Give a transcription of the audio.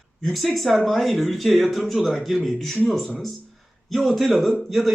Yüksek sermaye ile ülkeye yatırımcı olarak girmeyi düşünüyorsanız ya otel alın ya da